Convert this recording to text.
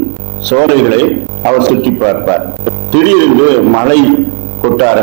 சோலைகளை அவர் சுற்றி பார்ப்பார். திடீரென்று மழை கொட்ட.